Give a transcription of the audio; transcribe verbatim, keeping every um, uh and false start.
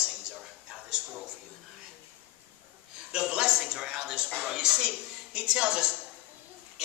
Blessings are out of this world for you and I. The blessings are out of this world. You see, he tells us.